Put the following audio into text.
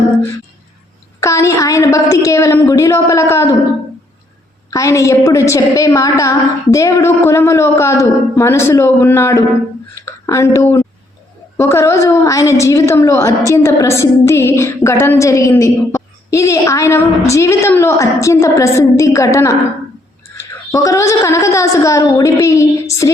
కానీ ఆయన భక్తి కేవలం గుడి లోపల కాదు. ఆయన ఎప్పుడు చెప్పే మాట, దేవుడు కులములో కాదు, మనసులో ఉన్నాడు అంటూ. ఒకరోజు ఆయన జీవితంలో అత్యంత ప్రసిద్ధి ఘటన జరిగింది. ఇది ఆయన జీవితంలో అత్యంత ప్రసిద్ధి ఘటన. ఒకరోజు కనకదాసు గారు ఉడిపి శ్రీ